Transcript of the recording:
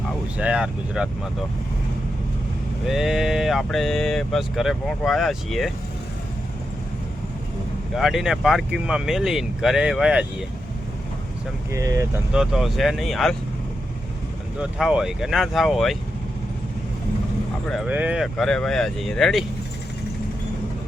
આવું છે યાર ગુજરાતમાં તો. હવે આપણે બસ ઘરે પહોંચવા આવ્યા છીએ. ગાડીને પાર્કિંગમાં મેલીને ઘરે વયા જઈએ, કેમ કે ધંધો તો છે નહીં હાલ. ધંધો થાવો હોય કે ના થાવો હોય, આપણે હવે ઘરે વયા જઈએ. રેડી.